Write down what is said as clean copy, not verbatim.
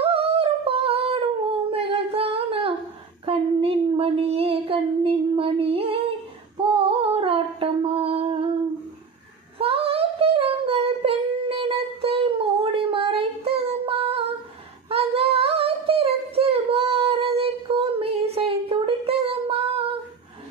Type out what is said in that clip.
பாடும் ஊமைகள் தானா? கண்ணின் மணியே கண்ணின் மணியே போராட்டமா? சாத்திரங்கள் பெண்ணினத்தை மூடி மறைத்ததம்மா, அந்த ஆத்திரத்தில் பாரதிக்கும் மீசை துடித்ததம்மா.